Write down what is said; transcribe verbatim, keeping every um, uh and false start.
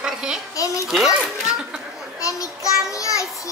En mi ¿Qué? Cambio, en mi cambio.